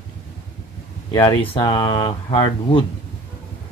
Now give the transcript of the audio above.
Yari sa hardwood.